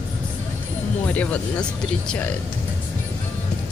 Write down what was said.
Море вот нас встречает.